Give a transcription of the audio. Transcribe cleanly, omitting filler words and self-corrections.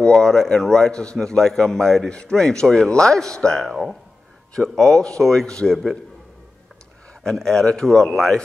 Water and righteousness like a mighty stream. So your lifestyle should also exhibit an attitude or life.